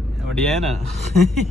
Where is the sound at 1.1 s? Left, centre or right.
Right.